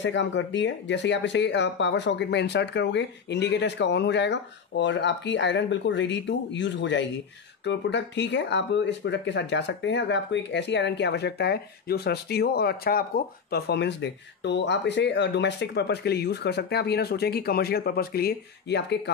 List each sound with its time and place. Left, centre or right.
0.0 s speech: left